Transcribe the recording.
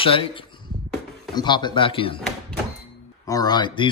Shake and pop it back in. All right, these